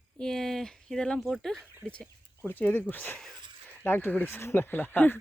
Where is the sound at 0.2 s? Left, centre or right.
Centre.